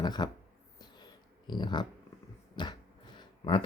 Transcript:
นะครับ นี่นะครับ มา